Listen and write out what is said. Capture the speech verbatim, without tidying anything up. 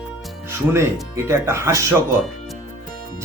শুনে এটা একটা হাস্যকর।